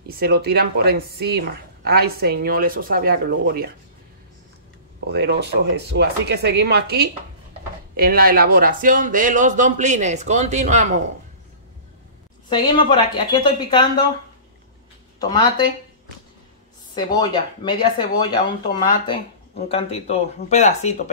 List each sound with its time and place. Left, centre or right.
0.1 s a woman's voice: right
5.0 s a woman's voice: right
12.4 s speech: centre
15.1 s speech: centre
16.9 s speech: centre